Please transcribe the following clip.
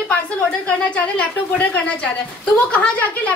Parcel order करना चाह रहे हैं, लैपटॉप ऑर्डर करना चाह रहे हैं, तो वो कहाँ जाके?